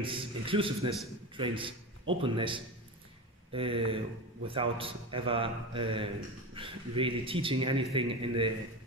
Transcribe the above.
Inclusiveness, trains openness, without ever really teaching anything in the